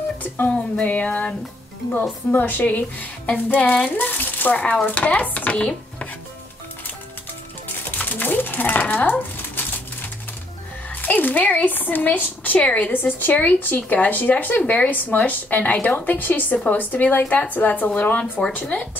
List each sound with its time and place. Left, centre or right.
0.2 s a sound: left
0.8 s dishes: left
2.3 s a woman's voice: left
4.9 s dishes: left
7.6 s music: left
9.6 s pigeon: left
10.9 s speech: left
11.7 s a woman's voice: left
12.6 s dishes: left
12.9 s a woman's voice: left